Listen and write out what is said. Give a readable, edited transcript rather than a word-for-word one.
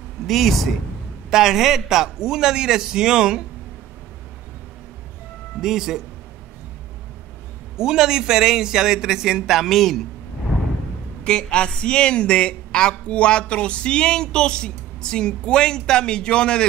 Dice, tarjeta, una dirección. Dice, una diferencia de 300.000 que asciende a 450 millones de